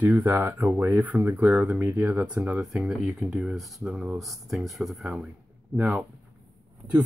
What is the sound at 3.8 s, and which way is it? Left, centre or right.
Speech, centre.